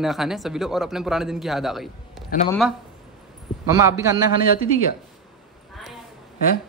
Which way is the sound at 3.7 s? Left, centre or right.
Centre.